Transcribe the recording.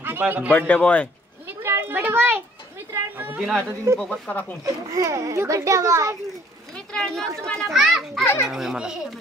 Birthday boy. मित्रांनो, मित्रांनो, मित्रांनो, तुम्हाला मला.